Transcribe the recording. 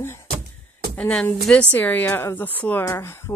And then this area of the floor